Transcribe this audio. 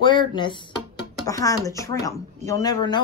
Squaredness behind the trim. You'll never know